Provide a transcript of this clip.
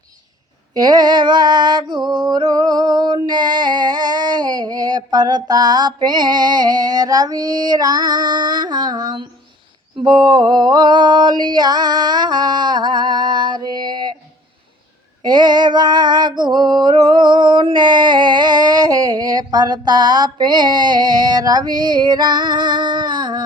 એવા ગુરુને પ્રતાપે રવિ રામ બોલિયા રે. એવા ગુરુને પ્રતાપે રવિ રામ.